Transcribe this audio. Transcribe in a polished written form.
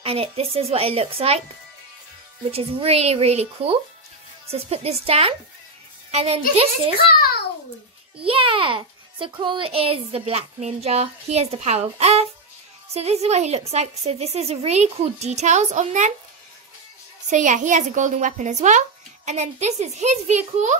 And this is what it looks like, which is really, really cool. So let's put this down. And then this is Cole. Yeah. So Cole is the black ninja. He has the power of earth. So this is what he looks like. So this is a really cool details on them. So yeah, he has a golden weapon as well. And then this is his vehicle.